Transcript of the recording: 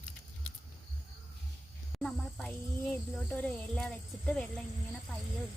നമ്മൾ പയ്യെ ഇതിലോട്ടൊരു ഇല വെച്ചിട്ട് വെള്ളം ഇങ്ങനെ പയ്യെ.